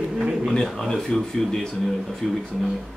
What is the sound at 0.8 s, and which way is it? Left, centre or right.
Speech, centre.